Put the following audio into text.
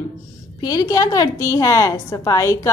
फिर क्या करती है? सफाई का।